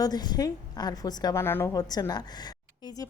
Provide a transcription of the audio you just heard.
দেখেই আর ফুচকা বানানো হচ্ছে না। এই যে।